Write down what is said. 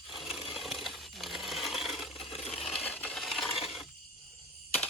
Ayan.